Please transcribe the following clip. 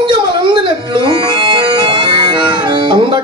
అందినట్లు.